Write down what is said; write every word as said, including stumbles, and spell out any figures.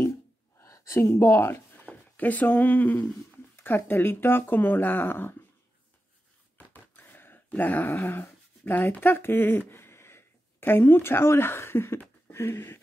Signboard, que son cartelitos como la la, la esta que, que hay muchas ahora.